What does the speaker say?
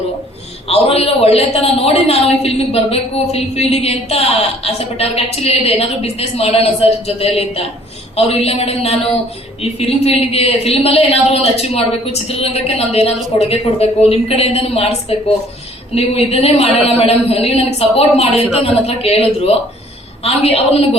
ಅವರಲ್ಲಿರೋ ಒಳ್ಳೆತನ ನೋಡಿ ನಾನು ಈ ಫಿಲ್ಮಿಗೆ ಬರಬೇಕು, ಫಿಲ್ಮ್ ಫೀಲ್ಡಿಗೆ ಅಂತ ಆಸೆಪಟ್ಟೆ. ಅವ್ರಿಗೆ ಆಕ್ಚುಲಿ ಹೇಳಿದೆ, ಏನಾದ್ರು ಬಿಸ್ನೆಸ್ ಮಾಡೋಣ ಸರ್ ಜೊತೆಯಲ್ಲಿ ಅಂತ. ಅವ್ರು ಇಲ್ಲ ಮೇಡಮ್, ನಾನು ಈ ಫಿಲ್ಮ್ ಫೀಲ್ಡ್ಗೆ, ಫಿಲ್ಮಲ್ಲೇ ಏನಾದ್ರು ಒಂದು ಅಚೀವ್ ಮಾಡಬೇಕು, ಚಿತ್ರರಂಗಕ್ಕೆ ನಂದು ಏನಾದ್ರು ಕೊಡುಗೆ ಕೊಡಬೇಕು, ನಿಮ್ ಕಡೆಯಿಂದನೂ ಮಾಡಿಸ್ಬೇಕು, ನೀವು ಇದನ್ನೇ ಮಾಡೋಣ ಮೇಡಮ್, ನೀವು ನನಗೆ ಸಪೋರ್ಟ್ ಮಾಡಿ ಅಂತ ನನ್ನ ಹತ್ರ ಕೇಳಿದ್ರು. ಹಂಗೆ ಅವ್ರು ನನಗೆ.